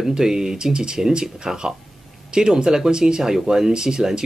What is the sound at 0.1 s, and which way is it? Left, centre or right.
Speech, centre.